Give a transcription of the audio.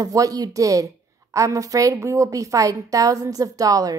Of what you did. I'm afraid we will be fined thousands of dollars.